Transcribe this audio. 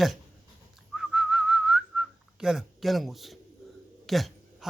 Gel. Gelin, gelin kuzum. Gel.